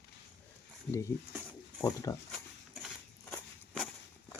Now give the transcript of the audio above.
দেখি কতটা।